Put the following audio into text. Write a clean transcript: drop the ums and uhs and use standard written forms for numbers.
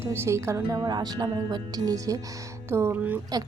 তো সেই কারণে আবার আসলাম একবারটি নিচে। তো।